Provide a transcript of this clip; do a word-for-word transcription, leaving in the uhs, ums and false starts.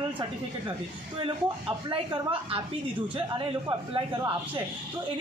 Certificate નથી, તો એ લોકો અપ્લાય કરવા આપી દીધું છે અને એ લોકો અપ્લાય કરવા આપશે તો એની.